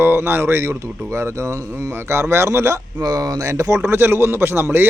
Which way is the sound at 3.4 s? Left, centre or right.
Right.